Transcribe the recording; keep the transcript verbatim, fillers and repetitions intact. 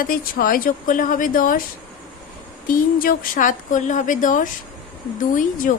সাথে ছয় যোগ করলে হবে দশ, তিন যোগ সাত করলে হবে দশ, দুই যোগ।